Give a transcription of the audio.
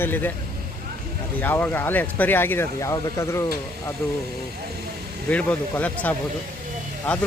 ಇದೆ. ಅದು ಯಾವಾಗ ಆಲೇ ಎಕ್ಸ್ಪೈರಿ ಆಗಿದೆ. ಅದು ಯಾವಾಗ ಬೇಕಾದರೂ ಅದು ಬೀಳ್ಬೋದು, ಕೊಲ್ಯಾಪ್ಸ್ ಆಗ್ಬೋದು. ಆದರೂ.